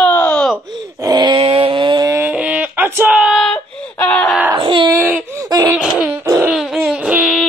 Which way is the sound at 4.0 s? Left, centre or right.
Left.